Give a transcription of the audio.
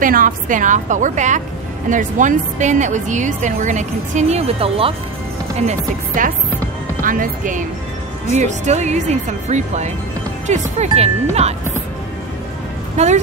Spin off, spin off, but we're back, and there's one spin that was used, and we're gonna continue with the luck and the success on this game. We are still using some free play, which is freaking nuts. Now there's